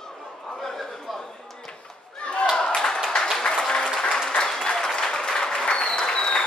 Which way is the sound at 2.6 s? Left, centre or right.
Centre.